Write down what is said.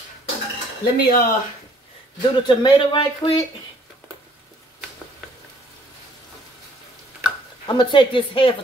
Let me do the tomato right quick. I'm going to take this half a